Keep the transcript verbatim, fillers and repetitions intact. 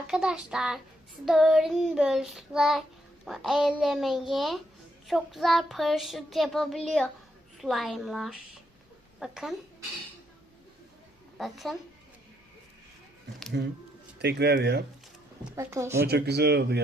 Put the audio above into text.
Arkadaşlar, siz de öğrenin böyle slime ellemeyi. Çok güzel paraşüt yapabiliyor slime'lar. Bakın. Bakın. Tekrar yap. Bakın. Ama çok güzel oldu.